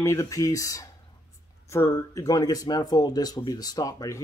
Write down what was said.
Me the piece for going against the manifold. This will be the stop right